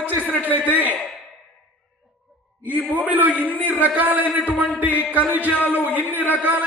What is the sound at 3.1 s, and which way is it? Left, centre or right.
A man's voice, right.